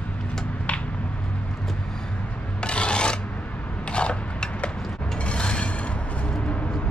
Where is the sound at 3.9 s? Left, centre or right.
Left.